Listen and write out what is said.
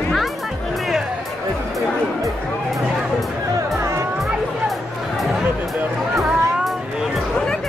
How you feeling?